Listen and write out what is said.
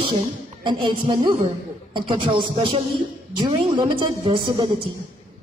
And aids maneuver and control, especially during limited visibility.